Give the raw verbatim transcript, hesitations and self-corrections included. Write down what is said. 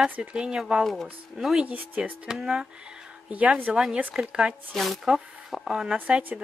Осветления волос. Ну и, естественно, я взяла несколько оттенков. На сайте.